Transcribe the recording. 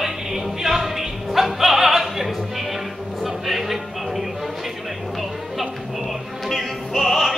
Andati a vestir, sapete Caio è violento da fuori. Infami.